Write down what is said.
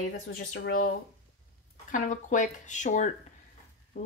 This was just a real kind of a quick, short